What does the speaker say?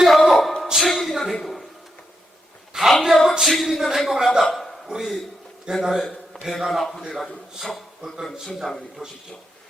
담대하고 책임 있는 행동을, 담대하고 책임 있는 행동을 한다. 우리 옛날에 배가 납포돼가지고 어떤 선장님 보시죠.